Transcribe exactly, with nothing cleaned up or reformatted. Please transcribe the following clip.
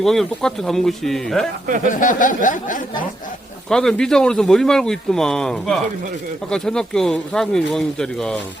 육 학년 똑같아 담은 것이. 그 아들 미장원에서 머리 말고 있더만. 누가? 아까 초등학교 사 학년 육 학년짜리가.